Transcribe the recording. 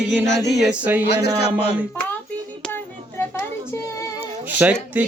కలిగినది యేసయ్య నామం. పాపిని పవిత్రపరిచే శక్తి.